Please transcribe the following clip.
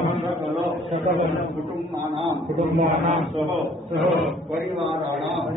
सकल कुटुंबानां सह परिवाराणां।